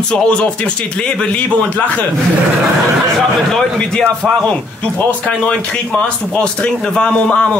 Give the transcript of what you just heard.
Zu Hause, auf dem steht Lebe, Liebe und Lache. Ich habe mit Leuten wie dir Erfahrung. Du brauchst keinen neuen Krieg, Mars, du brauchst dringend eine warme Umarmung.